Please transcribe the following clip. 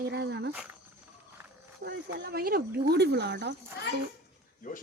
ആണ്. എല്ലാം ഭയങ്കര ബ്യൂട്ടിഫുൾ ആണ് കേട്ടോ.